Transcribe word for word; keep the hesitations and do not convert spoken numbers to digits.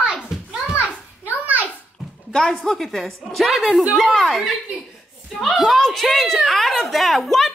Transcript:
No mice, no mice. Guys, look at this. Javen, so why? Creepy. Stop. Go change out of that. What?